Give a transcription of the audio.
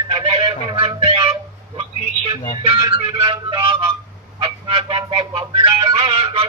আপনার বান্দা।